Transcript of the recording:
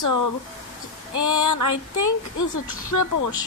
And I think it's a triple.